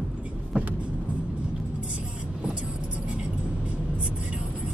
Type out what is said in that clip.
私が部長を務めるスクールオブ。